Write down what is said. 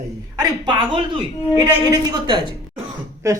আরে পাগল তুই, এটা এটা কি করতে আছে?